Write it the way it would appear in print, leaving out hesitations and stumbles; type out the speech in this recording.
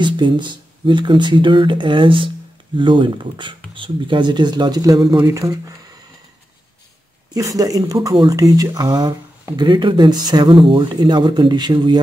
Pins will considered as low input. So because it is logic level monitor, if the input voltage are greater than 7 volt, in our condition we